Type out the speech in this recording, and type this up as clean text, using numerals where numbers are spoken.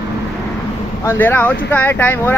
अंधेरा हो चुका है, टाइम हो रहा।